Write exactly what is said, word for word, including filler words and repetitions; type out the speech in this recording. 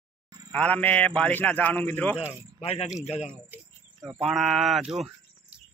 હાલ અમે બાલીસણા જવાનું મિત્રો, બાલીસણાથી ઊંઝા જવાનું. પણ હજુ.